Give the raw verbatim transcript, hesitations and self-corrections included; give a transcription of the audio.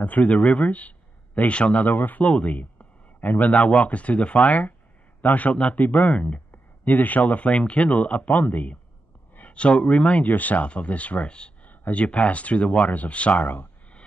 And through the rivers, they shall not overflow thee. And when thou walkest through the fire, thou shalt not be burned, neither shall the flame kindle upon thee. So remind yourself of this verse as you pass through the waters of sorrow.